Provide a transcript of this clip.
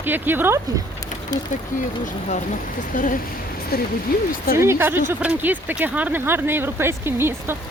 Як в Європі. Тут такі дуже гарно. Це старі будівлі, старе місто. Всі мені кажуть, що Франківськ таке гарне, гарне європейське місто.